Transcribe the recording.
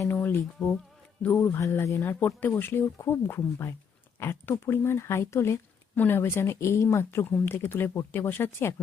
লিখবো, দূর ভাল লাগে না। আর পড়তে বসলে ওর খুব ঘুম পায়, এত পরিমাণ হাই তোলে, মনে হবে যেন এই মাত্র ঘুম থেকে তুলে পড়তে বসাচ্ছি, এখন।